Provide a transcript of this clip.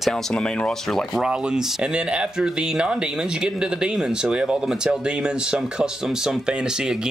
Talents on the main roster like Rollins. And then after the non-demons, you get into the demons. So we have all the Mattel demons, some custom, some fantasy.